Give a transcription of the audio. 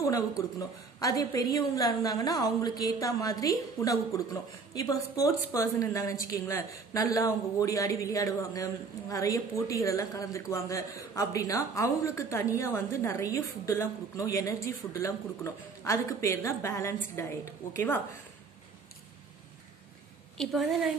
உணவு கொடுக்கணும். அதே பெரியவங்களா இருந்தாங்கன்னா அவங்களுக்கு ஏற்ற மாதிரி உணவு கொடுக்கணும். இப்போ ஸ்போர்ட்ஸ் பர்சன் இருந்தாங்கன்னு வச்சுக்கோங்களேன், நல்லா அவங்க ஓடி ஆடி விளையாடுவாங்க, நிறைய போட்டிகளெல்லாம் கலந்துக்குவாங்க. அப்படின்னா அவங்களுக்கு தனியாக வந்து நிறைய ஃபுட்டெல்லாம் கொடுக்கணும், எனர்ஜி ஃபுட்டெல்லாம் கொடுக்கணும். அதுக்கு பேர் தான் பேலன்ஸ்ட் டயட். ஓகேவா? இப்போ வந்து நான்.